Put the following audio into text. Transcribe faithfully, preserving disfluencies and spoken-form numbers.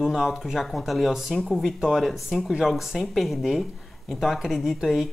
Do Náutico já conta ali, ó, cinco vitórias, cinco jogos sem perder. Então acredito aí.